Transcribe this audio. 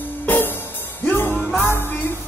You might be.